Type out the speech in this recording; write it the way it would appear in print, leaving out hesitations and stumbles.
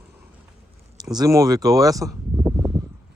Зимові колеса.